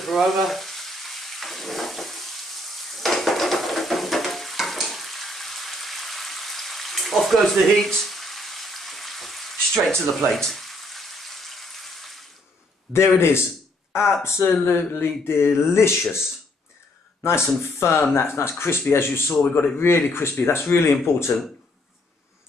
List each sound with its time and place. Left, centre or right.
0.0 s frying: centre
12.9 s speech: left
13.9 s speech: centre
14.2 s speech: left